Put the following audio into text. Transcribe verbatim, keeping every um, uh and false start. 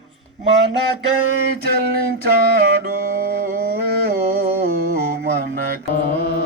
మనకై చెల్లించాడు మనక.